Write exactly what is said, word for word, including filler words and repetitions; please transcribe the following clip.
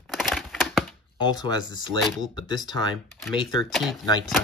Also has this label, but this time, May thirteenth, nineteen.